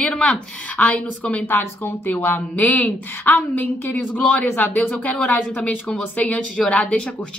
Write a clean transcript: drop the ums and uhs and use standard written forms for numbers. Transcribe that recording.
Aí nos comentários com o teu amém. Amém, queridos. Glórias a Deus. Eu quero orar juntamente com você e antes de orar, deixa curtir.